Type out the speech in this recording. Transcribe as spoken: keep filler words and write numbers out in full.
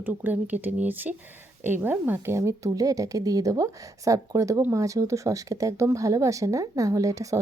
টুকরো আমি কেটে নিয়েছি। এইবার মাকে আমি তুলে এটাকে দিয়ে দেবো, সার্ভ করে দেবো। মা যেহেতু সস খেতে একদম ভালোবাসে না, না হলে এটা সস।